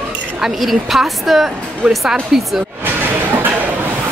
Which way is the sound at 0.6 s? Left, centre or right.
Centre.